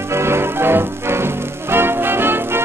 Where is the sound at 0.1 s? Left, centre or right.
Right.